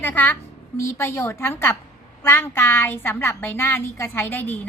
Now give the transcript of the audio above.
นะคะ มีประโยชน์ทั้งกับร่างกายสำหรับใบหน้านี่ก็ใช้ได้ดี